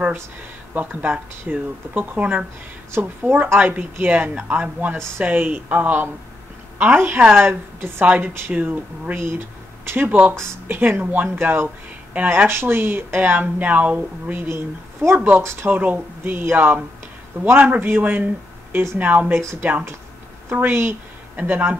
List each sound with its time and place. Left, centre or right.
0.7 s a woman's voice: right
4.3 s speech: centre
4.9 s a woman's voice: right
5.2 s speech: right
7.2 s speech: centre
7.4 s a woman's voice: right
8.5 s speech: right
15.4 s a woman's voice: right
15.7 s a woman's voice: right